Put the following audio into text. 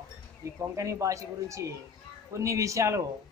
ఈ కొంకణి భాష గురించి కొన్ని విషయాలు.